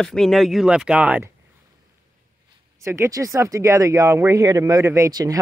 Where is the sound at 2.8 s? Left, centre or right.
Centre.